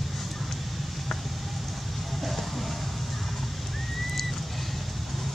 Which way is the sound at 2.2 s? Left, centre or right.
Centre.